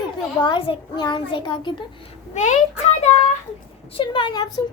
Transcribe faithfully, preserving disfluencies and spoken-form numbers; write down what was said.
Küpü var, zek- yani zeka küpü. Ve tada! Şimdi ben yaptım.